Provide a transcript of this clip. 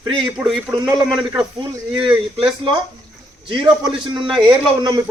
Free. ఇప్పుడు ఉన్న మనం ఇక్కడ ఫుల్ ఈ ప్లేస్ లో జీరో పొల్యూషన్ ఉన్న ఎయిర్ లో ఉన్నాం ఇప్పుడు.